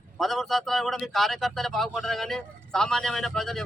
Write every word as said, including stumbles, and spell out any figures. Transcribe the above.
పదమూడు సంవత్సరాలు కూడా మీ కార్యకర్తలే బాగుపడ్డారు కానీ సామాన్యమైన ప్రజలు.